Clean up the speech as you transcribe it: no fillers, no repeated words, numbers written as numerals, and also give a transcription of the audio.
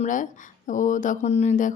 ও তখন দেখো।